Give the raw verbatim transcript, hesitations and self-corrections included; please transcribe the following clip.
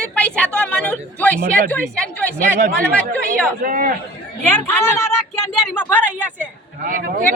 પૈસા તો અમને જોઈશે, જોઈશે ને જોઈશે જ, મળવા જ જોઈએ. ઘેર ખાવાના રાખ્યા, ડેરીમાં ભરાઈ છે.